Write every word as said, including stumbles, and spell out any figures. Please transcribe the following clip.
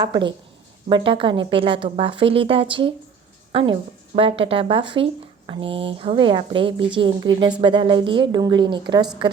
આપણે બટાકાને પહેલાં તો બાફી લીધા છે અને બટાટા બાફી અને હવે આપણે બીજી ઇન્ગ્રીડિયન્ટ્સ બધા લઈ લઈએ. ડુંગળીની ક્રશ કરી.